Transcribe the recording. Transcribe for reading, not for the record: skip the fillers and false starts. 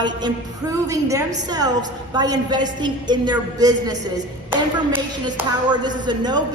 Improving themselves by investing in their businesses. Information is power. This is a no